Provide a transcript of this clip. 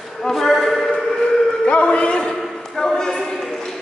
Over. Go weave. Go weave.